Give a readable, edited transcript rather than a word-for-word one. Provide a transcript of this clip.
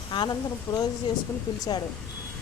ఆనంద్ను close చేసుకుని పిలిచాడు.